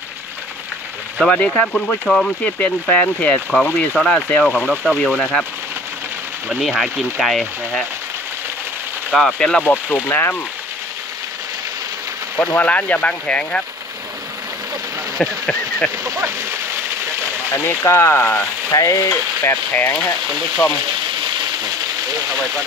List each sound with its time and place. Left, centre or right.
1.2 s speech: centre
2.4 s speech: centre
3.9 s speech: centre
4.6 s speech: centre
5.2 s speech: centre
6.6 s speech: centre
9.1 s speech: centre
9.9 s speech: left
12.5 s speech: centre
15.1 s speech: centre
17.5 s speech: left
18.7 s stir: left
19.4 s speech: left